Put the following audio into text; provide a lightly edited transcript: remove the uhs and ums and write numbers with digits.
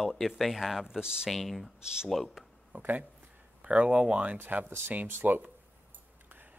If they have the same slope, okay? Parallel lines have the same slope.